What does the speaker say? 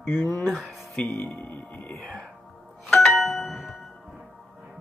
Une fille.